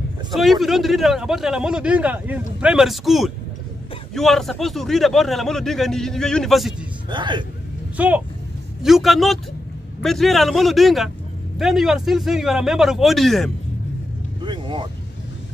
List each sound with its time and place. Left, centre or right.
0.3 s speech: centre
7.1 s speech: centre
8.0 s speech: centre
14.4 s vehicle: centre